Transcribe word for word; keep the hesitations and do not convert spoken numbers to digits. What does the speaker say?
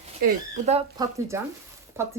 Evet, bu da patlıcan. Patlıcan.